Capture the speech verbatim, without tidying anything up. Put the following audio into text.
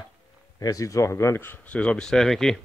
Resíduos orgânicos, vocês observem aqui.